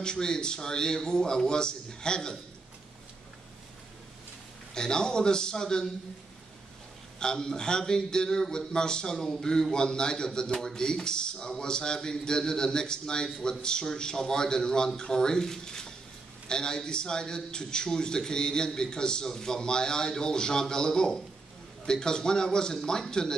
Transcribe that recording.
In Sarajevo, I was in heaven. And all of a sudden, I'm having dinner with Marcel Aubut one night at the Nordiques. I was having dinner the next night with Serge Savard and Ron Curry. And I decided to choose the Canadian because of my idol, Jean Beliveau. Because when I was in Moncton